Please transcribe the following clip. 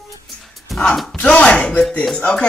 I'm doing it with this, okay?